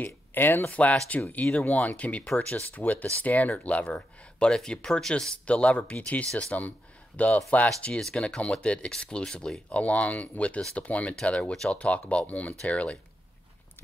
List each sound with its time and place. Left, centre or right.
0.0 s speech: left
0.7 s speech: left
11.3 s speech: centre